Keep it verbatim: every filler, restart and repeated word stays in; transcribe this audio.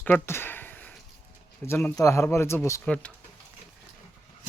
भुसकट, त्याच्यानंतर हरभऱ्याचं भुसकट.